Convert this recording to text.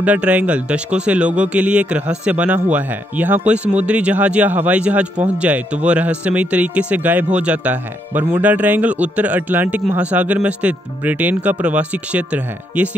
Triangle दशकों से लोगों के लिए एक रहस्य बना हुआ है। यहाँ कोई समुद्री जहाज या हवाई जहाज पहुँच जाए तो वो रहस्यमयी तरीके से गायब हो जाता है। बरमूडा ट्रायंगल उत्तर अटलांटिक महासागर में स्थित ब्रिटेन का प्रवासी क्षेत्र है। ये।